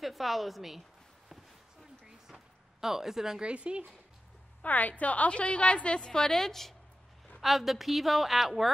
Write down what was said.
If it follows me. It's on Gracie. Oh, is it on Gracie? All right, so I'll show you guys this footage of the Pivo at work.